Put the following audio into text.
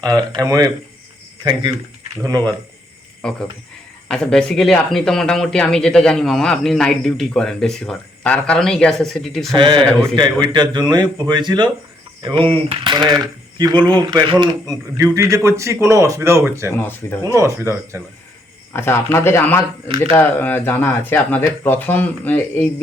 R Amway thank you, ধন্যবাদ। ওকে ওকে। আচ্ছা, basically আপনি তো মোটামুটি আমি যেটা জানি মামা, আপনি নাইট ডিউটি করেন বেশিরভাগ, তার কারণেই গ্যাস অ্যাসিডিটির সমস্যাটা বেশি ছিল। ওইটার জন্যই হয়েছিল। এবং মানে কি বলবো, এখন ডিউটি যে করছি কোনো অসুবিধাও হচ্ছে না। কোনো অসুবিধা হচ্ছে কোনো অসুবিধা হচ্ছে না। আচ্ছা, আপনাদের আমার যেটা জানা আছে, আপনাদের প্রথম এই।